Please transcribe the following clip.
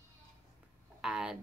Add.